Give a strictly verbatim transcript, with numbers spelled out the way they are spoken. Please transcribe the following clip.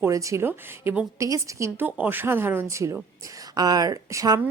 করেছিল এবং টেস্ট কিন্তু অসাধারণ ছিল। আর সামনে।